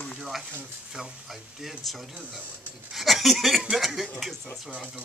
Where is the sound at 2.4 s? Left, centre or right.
Right.